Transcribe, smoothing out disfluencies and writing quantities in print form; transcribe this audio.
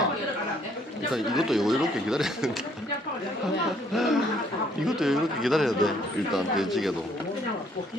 일단 이것도 여유롭게 기다려야 된다. 이것도 여유롭게 기다려야 돼. 일단 돼지찌개도.